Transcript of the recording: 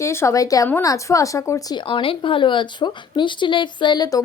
সবাই কেমন আছো? আশা করছি অনেক ভালো আছো। মিষ্টি লাইফস্টাইলে।